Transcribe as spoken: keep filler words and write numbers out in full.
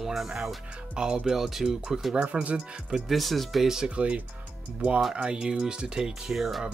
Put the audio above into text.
When I'm out, I'll be able to quickly reference it, but this is basically what I use to take care of.